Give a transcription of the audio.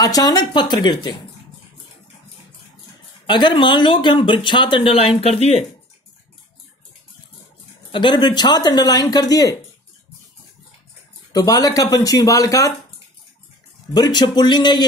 अचानक पत्र गिरते हैं। अगर मान लो कि हम वृक्षात अंडरलाइन कर दिए, अगर वृक्षात अंडरलाइन कर दिए तो बालक का पंचमी बालकात, वृक्ष पुल्लिंग है, ये।